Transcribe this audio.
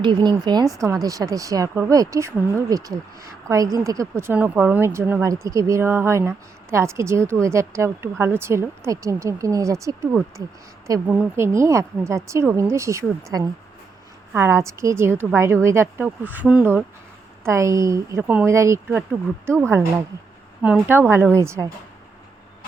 Good evening friends, তোমাদের সাথে share করব একটি সুন্দর বিকেল। কয়েকদিন থেকে প্রচণ্ড গরমের জন্য বাড়ি থেকে বের হওয়া হয় না, তাই আজকে যেহেতু ওয়েদারটা একটু ভালো ছিল তাই টিনটিনকে নিয়ে যাচ্ছি একটু ঘুরতে। তাই বুনুকে নিয়ে এখন যাচ্ছি রবীন্দ্র শিশু উদ্যানে। আর আজকে যেহেতু বাইরে ওয়েদারটাও খুব সুন্দর, তাই এরকম ওয়েদারে একটু একটু ঘুরতেও ভালো লাগে, মনটাও ভালো হয়ে যায়।